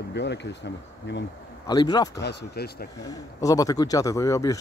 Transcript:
Biorę kiedyś tam, nie mam Ale i brzawka. Czasu też tak, no. No zobacz te konciatę, to ja byś.